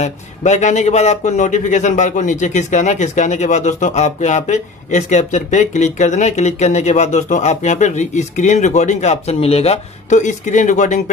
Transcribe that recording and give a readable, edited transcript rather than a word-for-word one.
Back आने के बाद आपको नोटिफिकेशन बार को नीचे खिसकाना है। खिसकाने के बाद दोस्तों आपको यहाँ पे इस कैप्चर पे क्लिक कर देना है। क्लिक करने के बाद दोस्तों आपको यहाँ पे स्क्रीन रिकॉर्डिंग का ऑप्शन मिलेगा, तो स्क्रीन रिकॉर्डिंग पे।